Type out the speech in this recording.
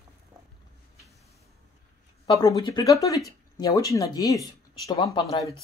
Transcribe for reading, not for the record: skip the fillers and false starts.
Попробуйте приготовить. Я очень надеюсь, что вам понравится.